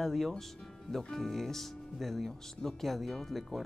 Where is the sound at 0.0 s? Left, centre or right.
Centre.